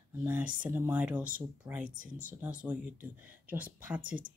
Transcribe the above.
And niacinamide also brightens. So that's what you do. Just pat it.